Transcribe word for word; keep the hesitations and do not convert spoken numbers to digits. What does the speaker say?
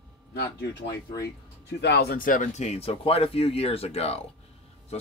Not two twenty-three, two thousand seventeen, so quite a few years ago. So